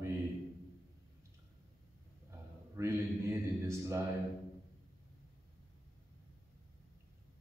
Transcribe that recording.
We really need in this life.